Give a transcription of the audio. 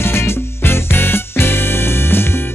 (no speech)